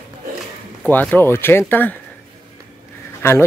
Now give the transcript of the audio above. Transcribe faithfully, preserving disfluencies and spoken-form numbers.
cuatro ochenta. Ah, no.